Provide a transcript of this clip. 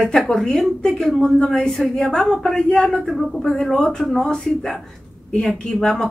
Esta corriente que el mundo me dice hoy día, vamos para allá, no te preocupes de lo otro, no, cita. Y aquí vamos.